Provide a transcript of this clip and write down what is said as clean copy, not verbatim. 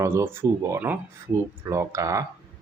တော်ဆို food ပေါ့နော် food blogger။